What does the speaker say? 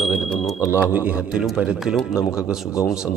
കരുതുന്നു. അള്ളാഹു ഇഹത്തിലും പരത്തിലും നമുക്കൊക്കെ സുഖവും.